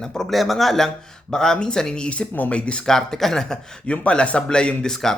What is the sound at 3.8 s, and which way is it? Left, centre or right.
Speech, left.